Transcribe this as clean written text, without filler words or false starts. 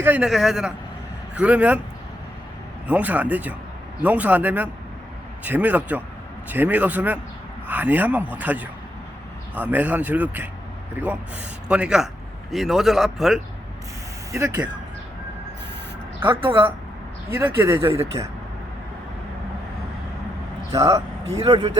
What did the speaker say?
까지 내가 해야 되나? 그러면 농사가 안 되죠. 농사 안 되면 재미가 없죠. 재미가 없으면 안 해야만 못하죠. 매사는 즐겁게. 그리고 보니까 이 노즐 앞을 이렇게 각도가 이렇게 되죠. 이렇게. 자, 비를 줄 때.